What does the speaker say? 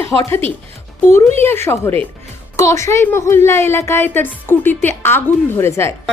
হঠাৎই পুরুলিয়া শহরের কসাই মহল্লা এলাকায় তার স্কুটিতে আগুন ধরে যায়।